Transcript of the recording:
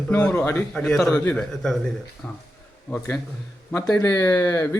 800 ಅಡಿ ಎತ್ತರದಲ್ಲಿ ಇದೆ. ಎತ್ತರದಲ್ಲಿದೆ. ಹಾಂ, ಓಕೆ. ಮತ್ತೆ ಇಲ್ಲಿ.